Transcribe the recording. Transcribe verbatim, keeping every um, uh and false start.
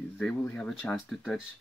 They will have a chance to touch.